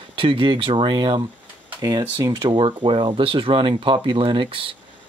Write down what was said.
2 gigs of RAM, and it seems to work well. This is running Puppy Linux.